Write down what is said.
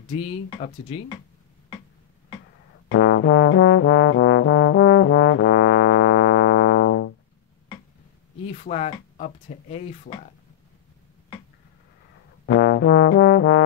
D up to G. E flat up to A flat.